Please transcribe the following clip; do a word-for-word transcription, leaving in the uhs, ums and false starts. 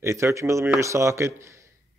A thirty millimeter socket.